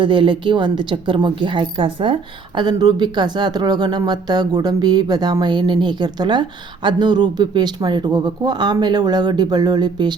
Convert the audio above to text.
ಏಲಕ್ಕಿ, ಒಂದು ಚಕ್ಕರೆ ಮೊಗ್ಗಿ ಹಾಕಿ ಕಾಸ ಅದನ್ನು ರುಬ್ಬಿ ಕಾಸ ಅದ್ರೊಳಗನ ಮತ್ತು ಗೋಡಂಬಿ, ಬದಾಮ ಏನೇನು ಹಾಕಿರ್ತಲ್ಲ ಅದನ್ನೂ ರುಬ್ಬಿ ಪೇಸ್ಟ್ ಮಾಡಿ ಇಟ್ಕೋಬೇಕು. ಆಮೇಲೆ ಉಳ್ಳಾಗಡ್ಡಿ, ಬೆಳ್ಳುಳ್ಳಿ ಪೇಸ್ಟ್.